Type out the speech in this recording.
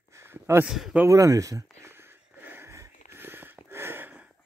At. Bak vuramıyorsun.